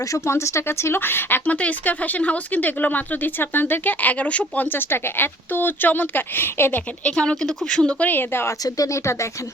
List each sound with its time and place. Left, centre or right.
0.0 s speech: left
0.9 s speech: left
1.5 s speech: left
6.7 s speech: left
7.6 s speech: centre
7.9 s speech: left
8.1 s speech: left
8.4 s speech: left